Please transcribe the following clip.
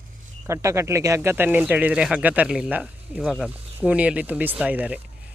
ಕಟ್ಟ ಕಟ್ಟಲಿಕ್ಕೆ ಹಗ್ಗ ತನ್ನಿ ಅಂತ ಹೇಳಿದರೆ ಹಗ್ಗ ತರಲಿಲ್ಲ. ಇವಾಗ ಗೋಣಿಯಲ್ಲಿ ತುಂಬಿಸ್ತಾ ಇದ್ದಾರೆ.